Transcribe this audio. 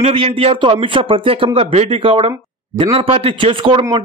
Junior ఎన్టీఆర్తో Amit Shah ప్రత్యేకంగా భేటీ కావడం, dinner party చేసుకోవడం వంటి.